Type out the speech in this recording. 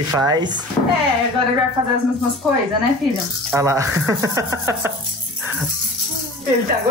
Faz. É, agora ele vai fazer as mesmas coisas, né, filho? Olha lá. Ele tá